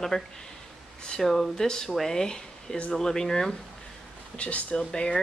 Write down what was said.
Whatever. So this way is the living room, which is still bare.